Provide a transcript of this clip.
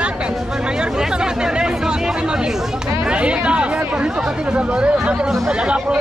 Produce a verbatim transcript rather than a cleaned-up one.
Con mayor gusto los atendemos. Ahí está.